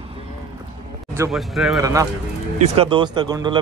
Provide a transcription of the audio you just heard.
जो bus driver है ना, इसका दोस्त है गोंडोला।